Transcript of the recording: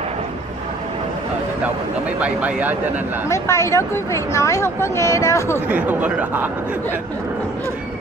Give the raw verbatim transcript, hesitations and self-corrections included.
Ở trên đầu mình có máy bay bay á, cho nên là Máy bay đó quý vị, nói không có nghe đâu. Không có rõ.